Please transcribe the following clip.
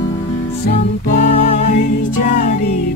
Sampai jadi.